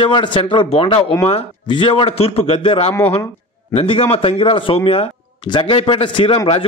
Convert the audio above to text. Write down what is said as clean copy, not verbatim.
Vijayawada central Bonda Uma, Vijayawada తూర్పు గద్దె రామ్మోహన్, నందిగామ తంగిరాల సౌమ్య, జగ్గయ్యపేట శ్రీరామ్.